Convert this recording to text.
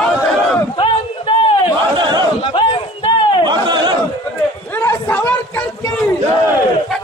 Vande Vande. Savarkar.